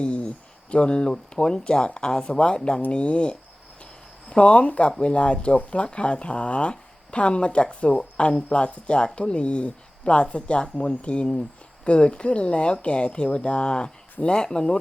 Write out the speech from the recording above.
4จนหลุดพ้นจากอาสวะดังนี้ พร้อมกับเวลาจบพระคาถา ธรรมจักษุอันปราศจากธุลี ปราศจากมลทิน เกิดขึ้นแล้วแก่เทวดาและมนุษย์